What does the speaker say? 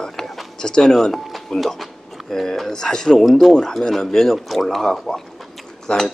해요. 첫째는 운동. 사실은 운동을 하면은 면역도 올라가고, 그 다음에.